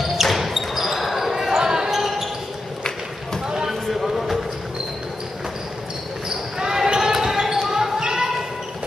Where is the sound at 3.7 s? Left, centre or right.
Centre.